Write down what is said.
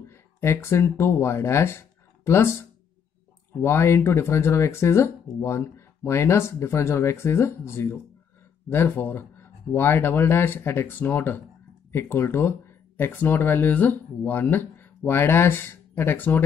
X into y dash plus y into differential of x is 1 minus differential of x is 0. Therefore, y double dash at x naught equal to x naught value is 1, y dash at x naught.